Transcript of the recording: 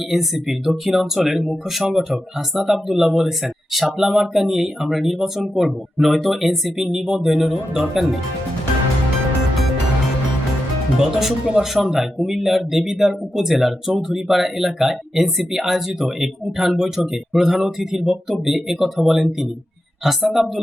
এনসিপির দক্ষিণাঞ্চলের মুখ্য সংগঠক হাসনাত আবদুল্লাহ বলেছেন, শাপলা মার্কা নিয়েই আমরা নির্বাচন করব, নয়তো এনসিপির নিবন্ধনেরও দরকার নেই। গত শুক্রবার সন্ধ্যায় কুমিল্লার দেবিদ্বার উপজেলার চৌধুরীপাড়া এলাকায় এনসিপি আয়োজিত এক উঠান বৈঠকে প্রধান অতিথির বক্তব্যে একথা বলেন তিনি। হাসনাত আবদুল্লাহ।